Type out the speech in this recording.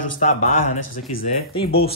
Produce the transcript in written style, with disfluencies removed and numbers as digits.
Ajustar a barra, né, se você quiser. Tem bolso.